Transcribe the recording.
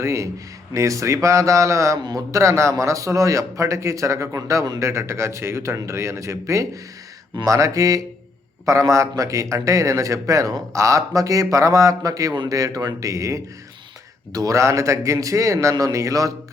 నీ శ్రీపాదాల ముద్ర నా మనస్సులో ఎప్పటికీ చెరగకుండా ఉండేటట్టుగా చేయు తండ్రి అని చెప్పి మనకి పరమాత్మకి, అంటే నేను చెప్పాను, ఆత్మకి పరమాత్మకి ఉండేటువంటి దూరాన్ని తగ్గించి నన్ను నీలో